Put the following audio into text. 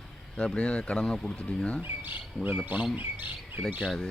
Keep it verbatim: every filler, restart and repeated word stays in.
அப்படியே கடனாக கொடுத்துட்டிங்கன்னா உங்களுக்கு அந்த பணம் கிடைக்காது.